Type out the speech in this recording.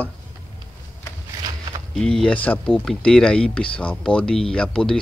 E essa polpa inteira aí, pessoal, pode apodrecer.